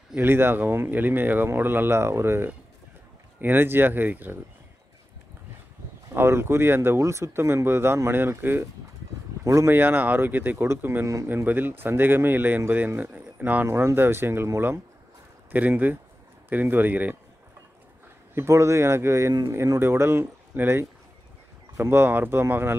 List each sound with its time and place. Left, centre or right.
0.2 s speech: right
6.1 s speech: right
9.4 s speech: right
9.7 s speech: right
13.7 s speech: right
18.3 s speech: right